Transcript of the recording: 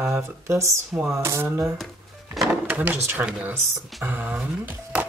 Have this one. Let me just turn this.